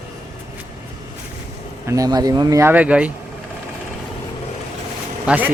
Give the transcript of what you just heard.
અને મારી મમ્મી આવે ગઈ પાછી.